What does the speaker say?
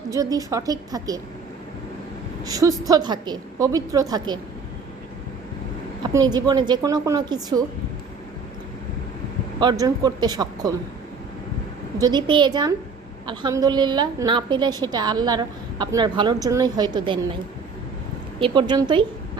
যদি সঠিক থাকে, সুস্থ থাকে, পবিত্র থাকে, আপনি জীবনে যে কোনো কিছু অর্জন করতে সক্ষম। যদি পেয়ে যান আলহামদুলিল্লাহ, না পেলে সেটা আল্লাহর আপনার ভালোর জন্যই হয়তো দেন নাই। এ পর্যন্তই।